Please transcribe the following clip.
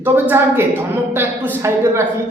তবে যাকে ধমকটা একটু সাইডে রাখি।